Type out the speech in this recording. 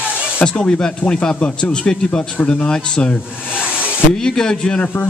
That's going to be about 25 bucks. It was 50 bucks for tonight, so here you go, Jennifer.